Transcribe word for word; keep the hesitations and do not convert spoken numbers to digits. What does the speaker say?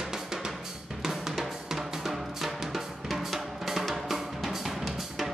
(no speech)